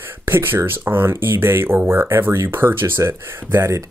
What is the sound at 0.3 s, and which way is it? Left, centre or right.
Speech, right.